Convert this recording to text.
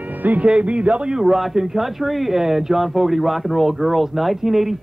CKBW Rockin' Country and John Fogerty Rock and Roll Girls, 1984.